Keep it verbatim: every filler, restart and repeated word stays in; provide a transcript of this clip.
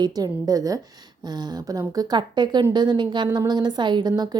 ഉണ്ട് ഇത്. അപ്പോൾ നമുക്ക് കട്ടയൊക്കെ ഉണ്ടെന്നുണ്ടെങ്കിൽ, കാരണം നമ്മളിങ്ങനെ സൈഡിൽ നിന്നൊക്കെ.